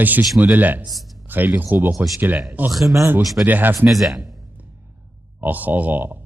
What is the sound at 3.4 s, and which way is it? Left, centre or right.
Speech, right.